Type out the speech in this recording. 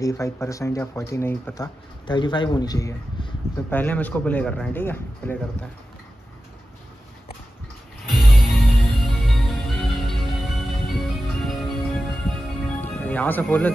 35% या 40 नहीं पता, 35 होनी चाहिए। तो पहले हम इसको प्ले कर रहे हैं, ठीक है, प्ले करते हैं। यहाँ से खोल।